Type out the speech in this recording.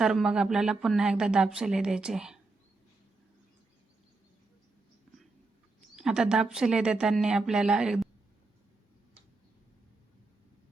तर मग आपल्याला पुन्हा एकदा दाब शिलाई द्यायची. आता दाब शिलाई देताना आपल्याला एक.